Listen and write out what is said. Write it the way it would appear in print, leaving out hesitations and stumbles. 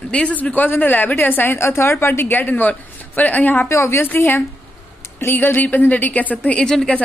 This is because when the liability assign a third party get involve. पर यहाँ पे obviously है legal representative कह सकते हैं, एजेंट कह सकते।